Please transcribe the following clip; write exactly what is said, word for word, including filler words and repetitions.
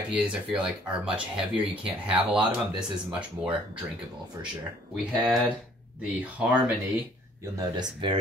I P As I feel like are much heavier. You can't have a lot of them. This is much more drinkable for sure. We had the Harmony. You'll notice very